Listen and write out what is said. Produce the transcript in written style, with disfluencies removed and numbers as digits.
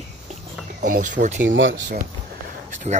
Almost 14 months, so still got.